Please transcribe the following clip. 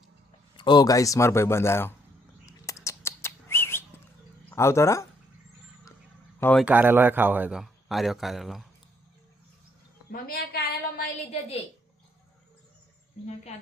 ઓ guys, મારો ભાઈ બંધ આવ્યો. આવ તારા હવે કારેલો હે, ખાવો હોય તો. આર્યો કારેલો. મમ્મી, આ કારેલો માઈ લીધે.